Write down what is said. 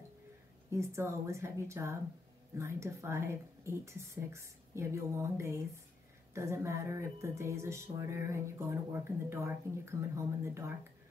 You still always have your job, 9 to 5, 8 to 6. You have your long days. Doesn't matter if the days are shorter and you're going to work in the dark and you're coming home in the dark.